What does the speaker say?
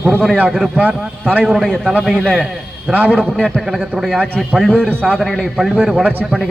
உறுதுணையாக இருப்பார். தலைவருடைய தலைமையில திராவிட முன்னேற்ற கழகத்தினுடைய ஆட்சி பல்வேறு சாதனைகளை, பல்வேறு வளர்ச்சி பணிகள்.